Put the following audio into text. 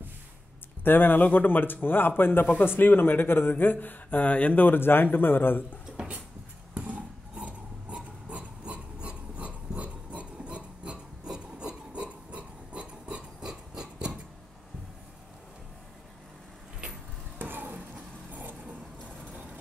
தேவையான அளவுக்கு மட்டும் மடிச்சுக்கோங்க. அப்போ இந்த பக்கம் ஸ்லீவ் நம்ம எடுக்கிறதுக்கு எந்த ஒரு ஜாயிண்ட்டுமே வராது.